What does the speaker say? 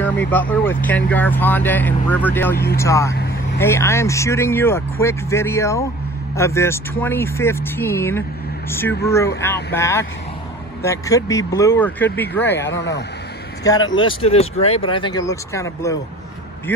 Jeremy Butler with Ken Garff Honda in Riverdale, Utah. Hey, I am shooting you a quick video of this 2015 Subaru Outback that could be blue or could be gray. I don't know. It's got it listed as gray, but I think it looks kind of blue.